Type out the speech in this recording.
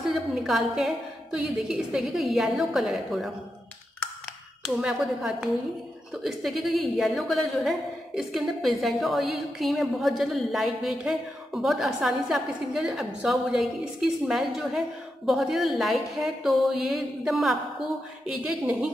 जब निकालते हैं तो ये देखिए इस तरीके का येलो कलर है थोड़ा, तो मैं आपको दिखाती हूँ। तो इस तरीके का ये येलो कलर जो है इसके अंदर प्रेजेंट है और ये जो क्रीम है बहुत ज़्यादा लाइट वेट है और बहुत आसानी से आपकी स्किन के अंदर एब्जॉर्ब हो जाएगी। इसकी स्मेल जो है बहुत ही ज़्यादा लाइट है, तो ये एकदम आपको इरिटेट नहीं।